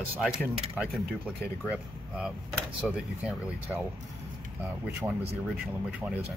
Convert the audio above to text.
I can duplicate a grip so that you can't really tell which one was the original and which one isn't.